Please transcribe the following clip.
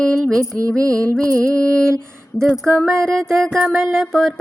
வெற்றி வேல் வேல். துக்கமரத கமல.